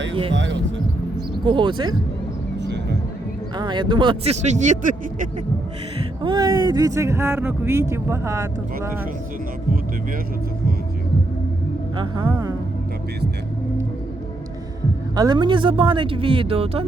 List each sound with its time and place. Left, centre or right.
0.1 s speech: right
0.3 s speech: right
1.5 s speech: centre
3.6 s speech: centre
6.2 s speech: centre
11.9 s speech: centre
15.1 s speech: centre